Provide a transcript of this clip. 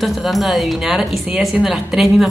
Tratando de adivinar y seguir haciendo las tres mismas